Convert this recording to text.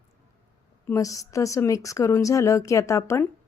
मस्त असं मिक्स करून झालं की आता आपण